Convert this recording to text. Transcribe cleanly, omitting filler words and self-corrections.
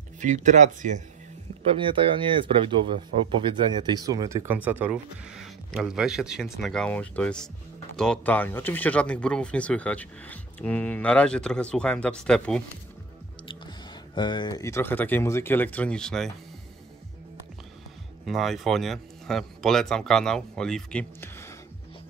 Filtrację. Pewnie to nie jest prawidłowe opowiedzenie tej sumy tych kondensatorów, ale 20 tysięcy na gałąź to jest totalnie. Oczywiście żadnych brumów nie słychać. Na razie trochę słuchałem dubstepu i trochę takiej muzyki elektronicznej na iPhone'ie. Polecam kanał Oliwki.